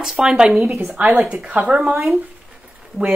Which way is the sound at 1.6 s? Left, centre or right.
Right.